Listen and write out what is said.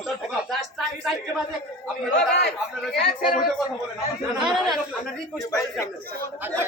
Just 4টে বাজে। আপনারা request করছি।